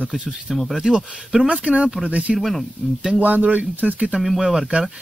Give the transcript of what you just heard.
Lo que es su sistema operativo. Pero más que nada por decir, bueno, tengo Android, ¿sabes qué? También voy a abarcar.